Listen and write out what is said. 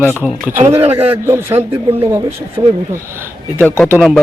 এখন কিছু? আমাদের এলাকায় একদম শান্তিপূর্ণভাবে সবসময় ভোট হয়। এটা কত নাম্বার?